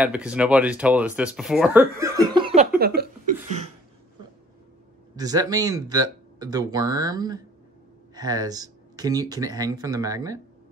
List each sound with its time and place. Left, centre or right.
0.0 s speech: centre
2.8 s a sound: right
5.1 s speech: centre